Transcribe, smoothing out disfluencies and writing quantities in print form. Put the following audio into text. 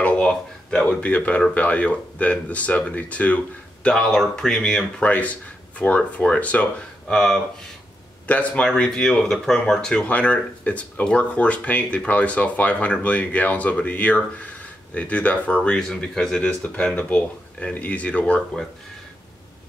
Off, that would be a better value than the $72 premium price for it. So that's my review of the ProMar 200. It's a workhorse paint. They probably sell 500 million gallons of it a year. They do that for a reason, because it is dependable and easy to work with.